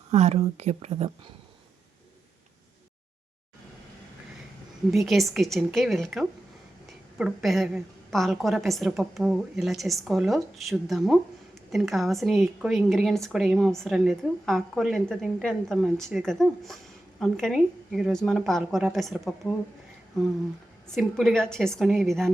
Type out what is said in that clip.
ఆరోగ్యప్రదం. బీకేస్ కిచెన్కి welcome. ఇప్పుడు పాలకూర పెసరపప్పు ఎలా చేసుకోవాలో చూద్దాము. దీనికి కావాల్సిన ఎక్కువ ఇంగ్రీడియంట్స్ కూడా ఏం అవసరం లేదు. ఆకుకూరలు ఎంత తింటే అంత మంచిది కదా. అందుకని ఈరోజు మనం పాలకూర పెసరపప్పు సింపుల్గా చేసుకునే విధానం.